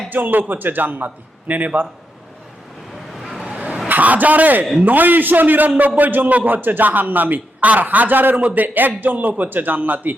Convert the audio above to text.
একজন লোক হচ্ছে জান্নাতি। নেন এবার হাজারে 999 জন লোক হচ্ছে জাহান্নামী, আর হাজারের মধ্যে একজন লোক হচ্ছে জান্নাতি।